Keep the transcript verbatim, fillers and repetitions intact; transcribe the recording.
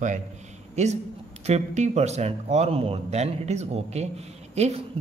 Is fifty percent or more, then it is okay. If